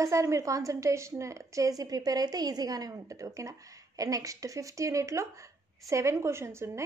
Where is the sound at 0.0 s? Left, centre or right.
Right.